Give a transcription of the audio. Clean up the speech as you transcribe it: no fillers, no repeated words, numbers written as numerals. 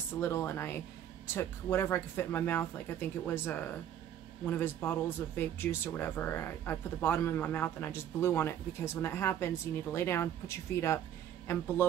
A little, and I took whatever I could fit in my mouth. Like I think it was one of his bottles of vape juice or whatever. I put the bottom in my mouth and I just blew on it, because when that happens, you need to lay down, put your feet up, and blow.